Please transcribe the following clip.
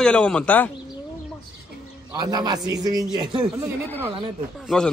Ya lo voy a montar. Anda macizo, bien lleno. Anda llenito, no, la neta. No se